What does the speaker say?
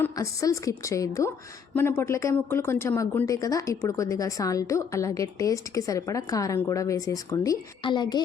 అస్సలు స్కిప్ చేయొద్దు. మన పొట్లకాయ ముక్కలు కొంచెం మగ్గుంటాయి కదా, ఇప్పుడు కొద్దిగా సాల్ట్ అలాగే టేస్ట్కి సరిపడా కారం కూడా వేసేసుకోండి. అలాగే.